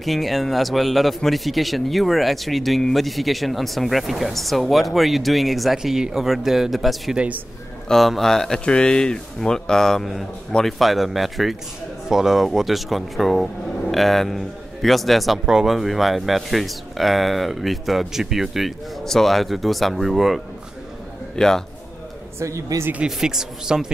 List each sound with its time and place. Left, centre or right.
0.0 s a man's voice: centre
7.2 s a man's voice: right
7.9 s a man's voice: centre
21.4 s speech: centre
22.4 s speech: right
23.0 s speech: centre